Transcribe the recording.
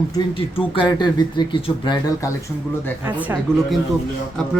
22 ক্যারেটের ভিতরে কিছু ব্রাইডাল কালেকশনগুলো দেখাবো। এগুলো কিন্তু আপনার।